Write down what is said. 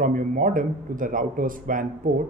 From your modem to the router's WAN port.